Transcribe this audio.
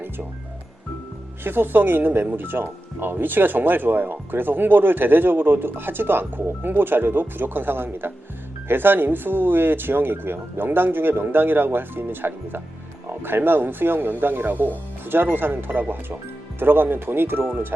아니죠. 희소성이 있는 매물이죠. 위치가 정말 좋아요. 그래서 홍보를 대대적으로 하지도 않고 홍보 자료도 부족한 상황입니다. 배산 임수의 지형이고요. 명당 중에 명당이라고 할 수 있는 자리입니다. 갈마 음수형 명당이라고 부자로 사는 터라고 하죠. 들어가면 돈이 들어오는 자리.